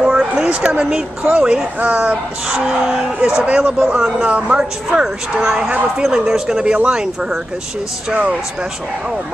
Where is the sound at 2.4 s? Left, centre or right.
Centre.